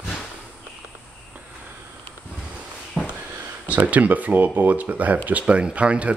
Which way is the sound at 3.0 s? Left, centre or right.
Centre.